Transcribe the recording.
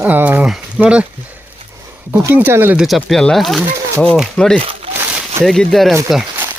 ನೋಡ, cooking channel ಇದು ಚಪ್ಪಿ ಅಲ್ಲ. ಓ ನೋಡಿ ಹೇಗಿದ್ದಾರೆ ಅಂತ.